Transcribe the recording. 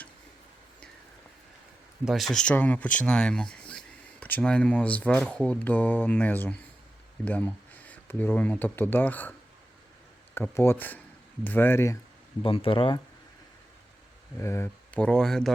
Далі з чого ми починаємо? Починаємо зверху до низу. Йдемо. Поліруємо, тобто дах, капот, двері, бампера, пороги.